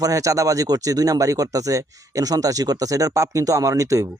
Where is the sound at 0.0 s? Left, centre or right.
Right.